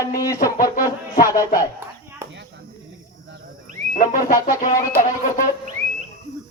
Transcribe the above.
यांनी संपर्क साधायचा आहे. नंबर 7चा खेळाडू चढाई करतो.